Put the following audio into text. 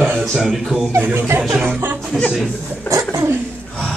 That sounded cool. Maybe it'll catch on. We'll see.